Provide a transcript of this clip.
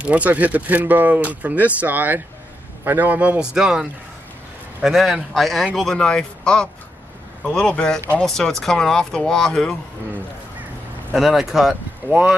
Once I've hit the pinbone from this side, I know I'm almost done. And then I angle the knife up a little bit, almost so it's coming off the wahoo. And then I cut 1,